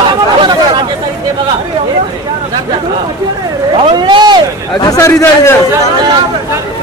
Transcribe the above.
Ajay sir इधर इधर।